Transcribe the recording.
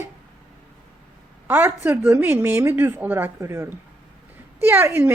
Artırdığım ilmeğimi düz olarak örüyorum. Diğer ilmeği